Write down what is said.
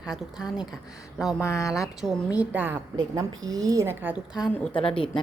คะทุกท่านเนี่ยค่ะ เรามารับชมมีดดาบเหล็กน้ำพีนะคะ ทุกท่านอุตรดิตถ์นะ